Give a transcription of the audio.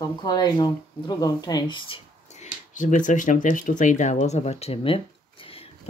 Tą kolejną, drugą część, żeby coś nam też tutaj dało. Zobaczymy.